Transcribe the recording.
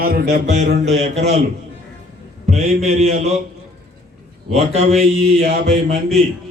72 ఎకరాలు ప్రైమ్ ఏరియాలో 1050 మంది.